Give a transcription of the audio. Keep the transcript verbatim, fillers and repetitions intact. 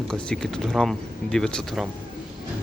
Скільки тут грам? дев'ятсот грам.